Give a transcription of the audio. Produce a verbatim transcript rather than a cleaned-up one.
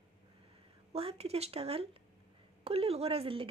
وهبتدي اشتغل كل الغرز اللي.